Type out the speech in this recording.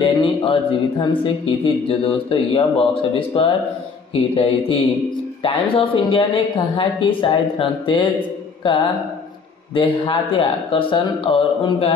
लेनी और जीविथम से की थी, जो दोस्तों यह बॉक्स ऑफिस पर हिट रही थी। टाइम्स ऑफ इंडिया ने कहा कि साई धरम तेज का देहाती आकर्षण और उनका।